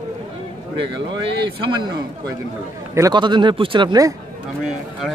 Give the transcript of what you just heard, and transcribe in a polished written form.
ঘুরে গেল এই সামান্য কয়েকদিন হলো। এগুলো কতদিন ধরে পুষছেন আপনি? আমি।